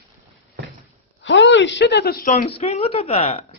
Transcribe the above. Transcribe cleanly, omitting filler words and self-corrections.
Holy shit, that's a strong screen. Look at that.